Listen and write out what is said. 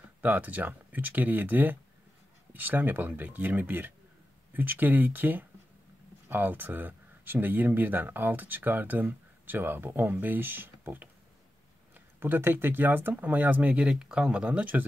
Dağıtacağım. 3 kere 7 işlem yapalım direkt. 21. 3 kere 2 6. Şimdi 21'den 6 çıkardım. Cevabı 15 buldum. Burada tek tek yazdım ama yazmaya gerek kalmadan da çözebilirim.